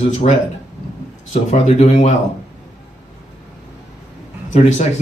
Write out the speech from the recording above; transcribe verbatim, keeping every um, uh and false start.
It's red. So far, they're doing well. thirty seconds.